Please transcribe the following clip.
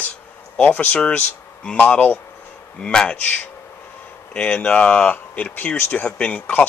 Officer's Model Match. And it appears to have been